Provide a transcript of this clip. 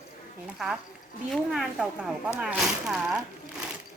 นี่นะคะ บิ้วงานเก่าๆก็มานะคะ